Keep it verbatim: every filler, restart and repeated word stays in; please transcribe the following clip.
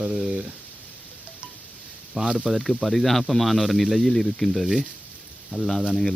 ஒரு பார்ப்பதற்கு பரிதாபமான ஒரு நிலையில் இருக்கின்றது. அல்லாஹ் தான்.